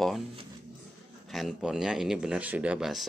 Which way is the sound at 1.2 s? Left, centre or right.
Centre.